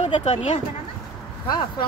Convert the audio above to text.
That one, yeah. Ah, from.